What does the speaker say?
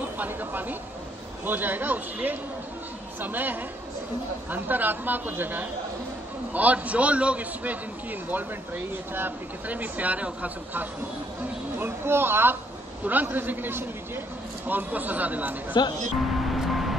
पानी का पानी हो जाएगा। उसलिए समय है, अंतरात्मा को जगाएं और जो लोग इसमें जिनकी इन्वॉल्वमेंट रही है, चाहे आपके कितने भी प्यारे और खासम खास लोग, उनको आप तुरंत रेजिग्नेशन लीजिए और उनको सजा दिलाने का।